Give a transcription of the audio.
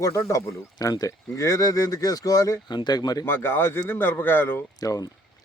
డబ్బులు. అంతే. ఇంకేదేది ఎందుకు వేసుకోవాలి? అంతే మరి. మాకు కావాల్సింది మిరపకాయలు. అవును.